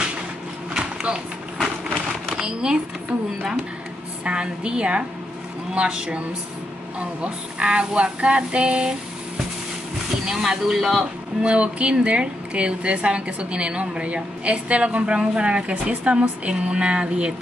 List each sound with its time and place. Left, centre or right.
0.7 s a sound: right
2.3 s speech: centre
4.2 s a woman's voice: right
10.2 s speech: centre
11.4 s a woman's voice: right